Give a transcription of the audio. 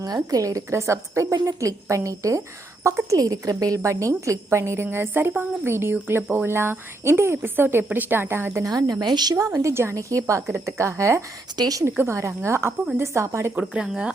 கீழே இருக்கிற சப்ஸ்கிரைப் பட்டனை கிளிக் பண்ணிவிட்டு பக்கத்தில் இருக்கிற பெல் பட்டனையும் கிளிக் பண்ணிடுங்க. சரி வாங்க வீடியோக்குள்ளே போகலாம். இந்த எபிசோட் எப்படி ஸ்டார்ட் ஆகுதுன்னா, நம்ம சிவா வந்து ஜானகியை பார்க்குறதுக்காக ஸ்டேஷனுக்கு வராங்க. அப்போ வந்து சாப்பாடு கொடுக்குறாங்க.